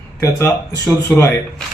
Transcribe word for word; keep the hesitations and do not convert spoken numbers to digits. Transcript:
त्याचा शोध सुरू आहे.